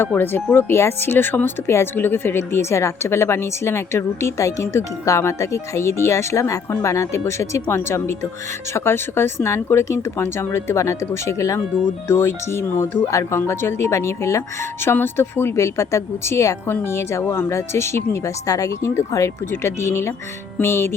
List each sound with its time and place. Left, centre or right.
0.0 s speech: left
13.0 s speech: left
13.4 s speech: left
18.4 s speech: left